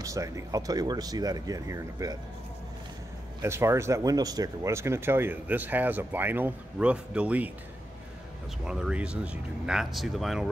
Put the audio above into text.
Siding. I'll tell you where to see that again here in a bit. As far as that window sticker, what it's going to tell you, this has a vinyl roof delete. That's one of the reasons you do not see the vinyl.